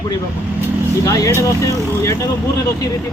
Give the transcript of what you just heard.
ಕುಡಿಬೇಕು. ಈಗ ಎರಡನೇ ದೋಸೆ, ಎರಡನೇದು, ಮೂರನೇ ದೋಸೆ ಈ ರೀತಿ.